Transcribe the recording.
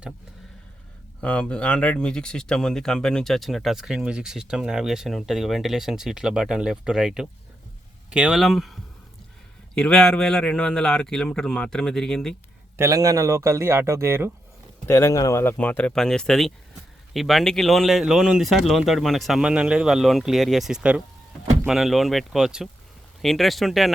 Android music system ఉంది. Company నుంచి వచ్చిన touch screen music system, navigation ఉంటుంది. వెంటిలేషన్ సీట్ల button left right. కేవలం 26,206 కిలోమీటర్లు మాత్రమే తిరిగింది. తెలంగాణ లోకల్ది, ఆటో గేరు, తెలంగాణ వాళ్ళకు మాత్రమే పనిచేస్తుంది. ఈ బండికి లోన్ ఉంది సార్. లోన్ తోటి మనకు సంబంధం లేదు. వాళ్ళు లోన్ క్లియర్ చేసి ఇస్తారు. మనం లోన్ పెట్టుకోవచ్చు. ఇంట్రెస్ట్ ఉంటే.